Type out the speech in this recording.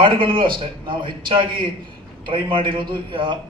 ಹಾಡುಗಳಲ್ಲೂ ಅಷ್ಟೇ, ನಾವು ಹೆಚ್ಚಾಗಿ ಟ್ರೈ ಮಾಡಿರೋದು.